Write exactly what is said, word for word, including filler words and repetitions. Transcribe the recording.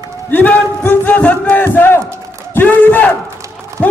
이번 군수 선거에서 기호 이 번.